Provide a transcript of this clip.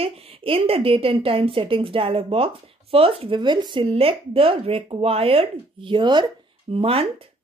In the date and time settings dialog box, first we will select the required year, month,